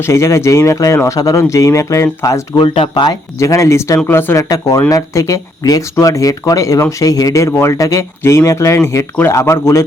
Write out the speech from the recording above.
সেই জায়গায় জেই ম্যাকলারেন অসাধারণ, জেই ম্যাকলারেন ফার্স্ট গোলটা পায়, যেখানে লিস্টন কোলাসোর একটা কর্নার থেকে Greg Stewart head করে এবং সেই হেডের বলটাকে জেই ম্যাকলারেন হেড করে আবার গোলের